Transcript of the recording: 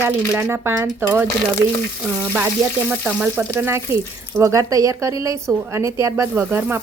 લીમડાના પાન, તજ, લવિંગ, બાદિયા તેમજ તમાલપત્ર નાખી વઘાર તૈયાર કરી લઈશું અને ત્યારબાદ વઘારમાં.